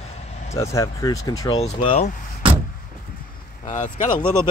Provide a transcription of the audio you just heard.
It does have cruise control as well. It's got a little bit